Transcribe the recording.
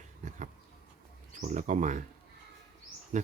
นะครับ ชนแล้วก็มานะ